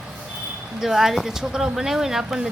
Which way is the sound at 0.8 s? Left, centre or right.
Centre.